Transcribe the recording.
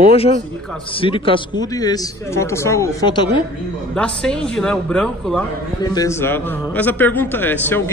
Monja, Siri Cascudo e esse. Falta algum? Da Send, né? O branco lá. Pesado. Mas a pergunta é, se alguém